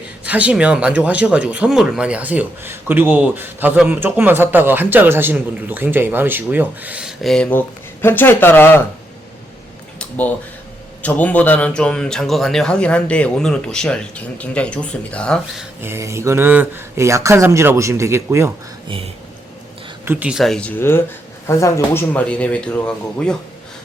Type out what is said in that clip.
사시면 만족하셔가지고 선물을 많이 하세요. 그리고 다섯 조금만 샀다가 한 짝을 사시는 분들도 굉장히 많으시고요. 예, 뭐 편차에 따라 뭐 저번보다는 좀 잔 것 같네요 하긴 한데 오늘은 또 씨알 굉장히 좋습니다. 예, 이거는 약한 삼지라 보시면 되겠고요. 예, 두띠 사이즈 한 상자 50마리 내외 들어간 거고요.